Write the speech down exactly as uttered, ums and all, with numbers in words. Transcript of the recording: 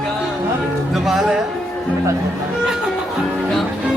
จะมาแล้ว